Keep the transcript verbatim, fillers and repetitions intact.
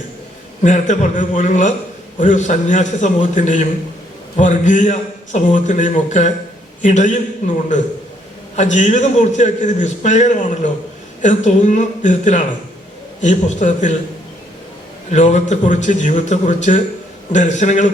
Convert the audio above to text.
നേരത്തെ പറഞ്ഞതുപോലുള്ള ഒരു സന്യാസി സമൂഹത്തിന്റെയും വർഗീയ സമൂഹത്തിന്റെയും ഒക്കെ ഇടയിൽ നിന്നുകൊണ്ട് ആ ജീവിതം പൂർത്തിയാക്കിയത് വിസ്മയകരമാണല്ലോ എന്ന് തോന്നുന്ന വിധത്തിലാണ് ഈ പുസ്തകത്തിൽ ലോകത്തെക്കുറിച്ച്, ജീവിതത്തെക്കുറിച്ച്, ദർശനങ്ങളെ.